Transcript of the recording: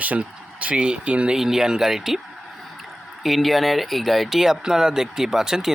3 in Indian গাড়িটি। ইন্ডিয়ানের এই গাড়িটি আপনারা দেখতেই পাচ্ছেন।